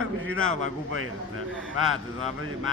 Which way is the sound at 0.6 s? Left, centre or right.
Right.